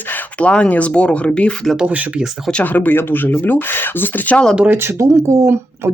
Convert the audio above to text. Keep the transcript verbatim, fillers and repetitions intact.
в плані збору грибів для того, щоб їсти. Хоча гриби я дуже люблю. Зустрічала, до речі, думку.